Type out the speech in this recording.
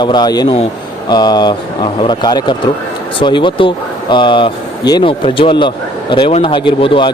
ಅವರ ಏನು ಅವರ ಕಾರ್ಯಕರ್ತರು. ಸೊ ಇವತ್ತು ಏನು ಪ್ರಜ್ವಲ್ ರೇವಣ್ಣ ಆಗಿರ್ಬೋದು.